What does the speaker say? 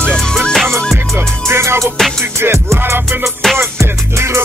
It's time to pick up, then I will pussy jet right off in the sunset. Leave the